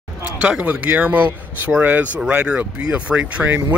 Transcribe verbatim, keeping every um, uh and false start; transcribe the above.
Talking with Guillermo Suarez, a writer of Be a Freight Train.